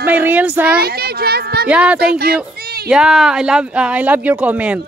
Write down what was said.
My reels, ha? Like your dress, ma'am. Yeah, thank you. Yeah, I love your comment.